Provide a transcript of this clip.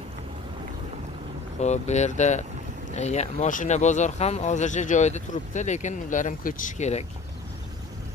Xo'p, bu yerda mashina bozor ham hozircha joyida turibdi, lekin ular ham ko'chishi kerak.